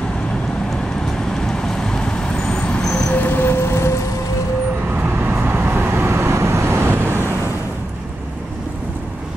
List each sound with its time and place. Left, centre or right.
1.3 s vehicle: centre
3.1 s vehicle: left
5.0 s vehicle: right